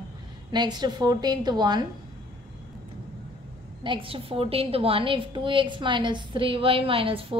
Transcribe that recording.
Next 14th one. Next 14th one, if 2x minus 3y minus 4.